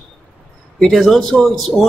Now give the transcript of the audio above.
It has also its own